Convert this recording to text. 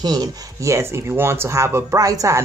Yes, if you want to have a brighter and